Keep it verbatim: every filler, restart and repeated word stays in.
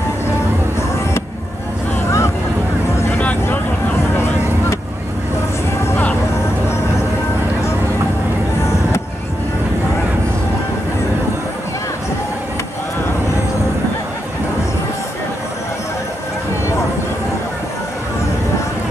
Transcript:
You're not, those ones don't go in.